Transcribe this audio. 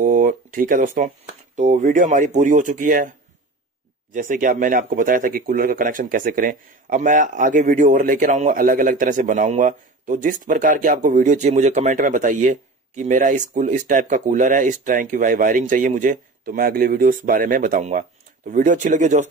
तो ठीक है दोस्तों, तो वीडियो हमारी पूरी हो चुकी है। जैसे कि मैंने आपको बताया था कि कूलर का कनेक्शन कैसे करें। अब मैं आगे वीडियो और लेकर आऊंगा, अलग अलग तरह से बनाऊंगा। तो जिस प्रकार की आपको वीडियो चाहिए मुझे कमेंट में बताइए कि मेरा इस टाइप का कूलर है, इस टाइप की वायरिंग चाहिए मुझे, तो मैं अगली वीडियो उस बारे में बताऊंगा। तो वीडियो अच्छी लगी।